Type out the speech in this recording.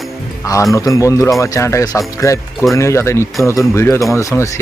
আর নতুন বন্ধুরা আমার চ্যানেলটাকে সাবস্ক্রাইব করে নিও, যাতে নিত্য নতুন ভিডিও তোমাদের সঙ্গে।